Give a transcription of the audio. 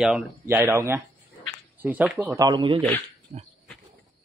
Dài đầu nha. Xuyên sóc rất là to luôn cô chú anh chị.